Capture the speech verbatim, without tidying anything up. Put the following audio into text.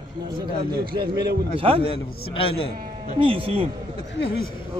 شحال؟ سبعة آلاف. ميتين.